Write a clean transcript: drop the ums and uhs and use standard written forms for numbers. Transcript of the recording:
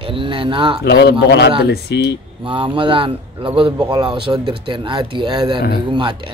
Celinaynaa. 200 hadda la siiyey. Maamadan 200 aa soo dirteen, aad iyo aadaan igu mahad.